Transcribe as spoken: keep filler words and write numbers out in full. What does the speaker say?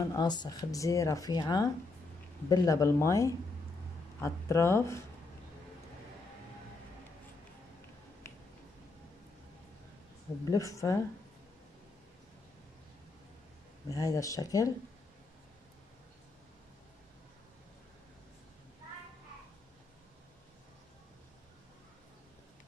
قاصة خبزة رفيعة، بلها بالمي على الطراف. وبلفها بهذا الشكل.